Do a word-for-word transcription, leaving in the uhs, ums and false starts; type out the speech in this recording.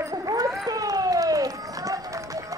Gusti.